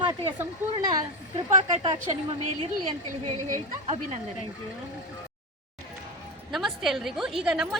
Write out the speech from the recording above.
ಮಾತೆಯ ಸಂಪೂರ್ಣ ಕೃಪಾ ಕಟಾಕ್ಷ ನಿಮ್ಮ ಮೇಲಿರಲಿ ಅಂತೇಳಿ ಹೇಳ್ತಾ ಅಭಿನಂದನೆ. ನಮಸ್ತೆ ಎಲ್ರಿಗೂ. ಈಗ ನಮ್ಮ